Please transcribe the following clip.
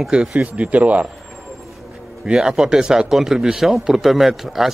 Que fils du terroir vient apporter sa contribution pour permettre à